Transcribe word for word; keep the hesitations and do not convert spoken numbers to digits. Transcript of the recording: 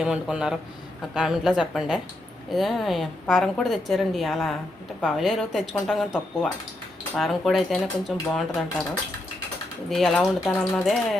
ఏం వండుకున్నారు నాకు కామెంట్లో చెప్పండి. ఇదే పారం కూడా తెచ్చారండి అలా. అంటే బాయిలేరు తెచ్చుకుంటాం కానీ తక్కువ, పారం కూడా అయితేనే కొంచెం బాగుంటుంది అంటారు. ఇది ఎలా వండుతానన్నదే.